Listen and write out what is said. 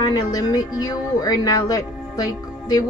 To limit you or not let, like, they